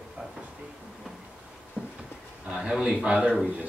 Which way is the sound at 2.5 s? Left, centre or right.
Centre.